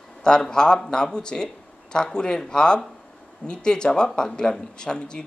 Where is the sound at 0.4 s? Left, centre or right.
Centre.